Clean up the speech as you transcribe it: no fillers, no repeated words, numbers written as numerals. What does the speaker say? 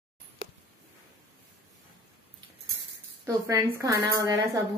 तो फ्रेंड्स खाना वगैरह सब।